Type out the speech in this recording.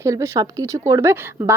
খেলবে, সব কিছু করবে।